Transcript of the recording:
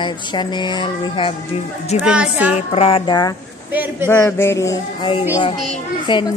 Chanel, we have Givenchy, Prada, Burberry, aywa, Fendi.